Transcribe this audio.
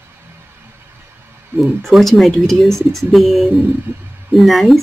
For watching my videos. It's been nice.